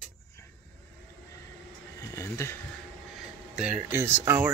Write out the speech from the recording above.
And there is our